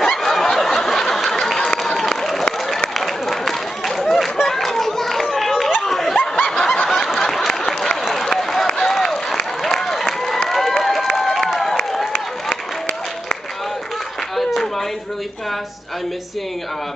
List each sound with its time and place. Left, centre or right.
0.0 s snicker: centre
3.0 s run: centre
5.9 s snicker: centre
6.3 s snicker: centre
7.2 s applause: centre
11.6 s a sound: centre
14.3 s a sound: centre